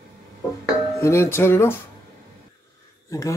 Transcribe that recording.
And then turn it off. And go.